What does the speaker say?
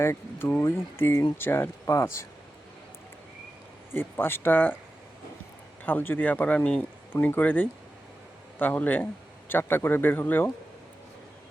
1 2 3 4 5, এই 5টা ঠাল যদি আবার আমি প্রুনিং করে দিই তাহলে 4টা করে বের হলেও।